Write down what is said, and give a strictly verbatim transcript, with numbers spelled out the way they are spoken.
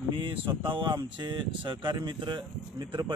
मी स्वतः व आमचे सहकारी मित्र मित्र.